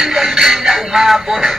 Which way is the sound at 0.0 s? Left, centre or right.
Centre.